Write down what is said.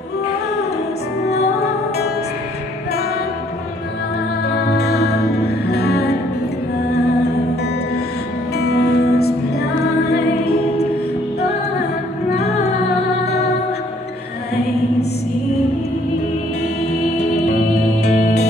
Was lost, but now I'm found. Was blind, but now I see.